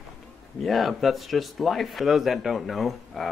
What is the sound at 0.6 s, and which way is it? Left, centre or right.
Speech, centre.